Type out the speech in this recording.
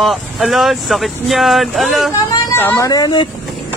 Ala, sakit niyan. Ala, Tama na. Tama na yan eh.